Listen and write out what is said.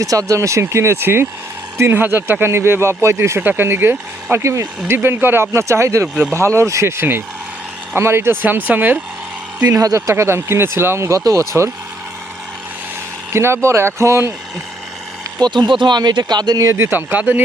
Charger machine কিনেছি, 3000 টাকা নিবে বা 3500 টাকা নিবে আর কি, ডিপেন্ড করে আপনার চাহিদার উপরে, ভালোর শেষ নেই। আমার এটা স্যামসাংয়ের 3000 টাকা দাম কিনেছিলাম গত বছর। কেনার পর এখন প্রথম প্রথম আমি এটা কাঁধে নিয়ে দিতাম, কাঁধে নিয়ে।